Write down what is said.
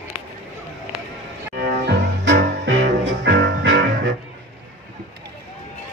(no speech)